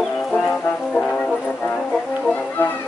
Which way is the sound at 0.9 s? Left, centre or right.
Centre.